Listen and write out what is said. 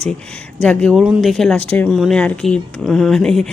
যাকে অরুণ দেখে লাস্টে মনে আর কি মানে।